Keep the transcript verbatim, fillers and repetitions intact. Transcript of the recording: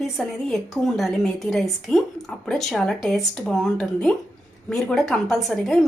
Piece అనేది ఎక్కువ ఉండాలి మేతి రైస్కి, అప్పుడే చాలా టేస్ట్ బాగుంటుంది. మీరు కూడా కంపల్సరీగా.